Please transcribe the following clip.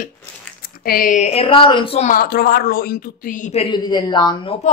È raro insomma trovarlo in tutti i periodi dell'anno.